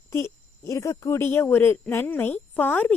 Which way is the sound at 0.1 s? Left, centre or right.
Left.